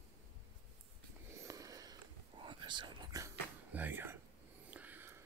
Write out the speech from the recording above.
Right, let's have a look. There you go.